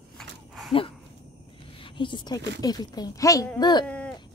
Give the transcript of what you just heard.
No. He's just taking everything. Hey, look.